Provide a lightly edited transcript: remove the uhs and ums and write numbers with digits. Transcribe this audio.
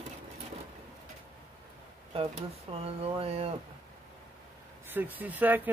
Have this one in the lamp. 60 seconds.